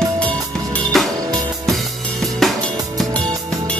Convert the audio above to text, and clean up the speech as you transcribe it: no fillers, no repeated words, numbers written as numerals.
(no speech)